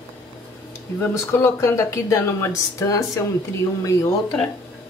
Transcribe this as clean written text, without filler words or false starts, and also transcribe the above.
E vamos colocando aqui, dando uma distância entre uma e outra.